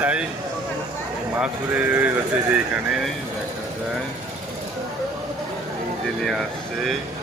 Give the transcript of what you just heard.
তাই মাছগুলি হচ্ছে যে এখানে দেখা যায়, এই যে নিয়ে আসছে।